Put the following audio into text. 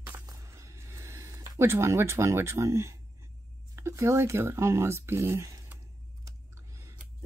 Which one, which one, which one? I feel like it would almost be.